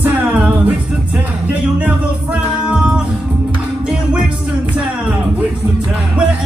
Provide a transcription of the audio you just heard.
Town. Wigston Town. Yeah, you'll never frown in Wigston Town. Wigston Town. Where